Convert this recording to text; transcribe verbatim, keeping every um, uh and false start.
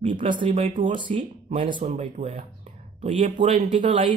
b plus three by two और c minus one by two आया। तो ये पूरा इंटीग्रल आई।